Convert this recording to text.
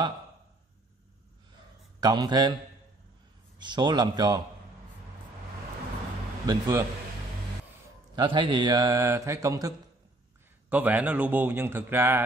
Cộng thêm số làm tròn bình phương. Đó, thấy thì thấy công thức có vẻ nó lu bu nhưng thực ra.